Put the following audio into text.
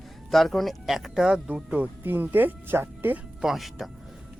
তার কারণে একটা, দুটো, তিনটে, চারটে, পাঁচটা।